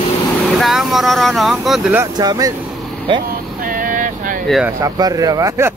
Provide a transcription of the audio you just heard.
Kita moro rono, engko ndelok jame. Eh? Iya, sabar ya, Mas.